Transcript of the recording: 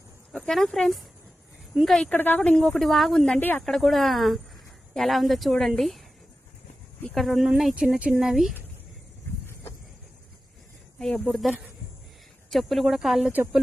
ఓకేనా ఫ్రెండ్స్? ఇంకా ఇక్కడ కాకుండా ఇంకొకటి వాగు ఉందండి, అక్కడ కూడా ఎలా ఉందో చూడండి. ఇక్కడ రెండు ఉన్నాయి చిన్న చిన్నవి. అయ్యో బురద చెప్పులు కూడా కాళ్ళు చెప్పులు.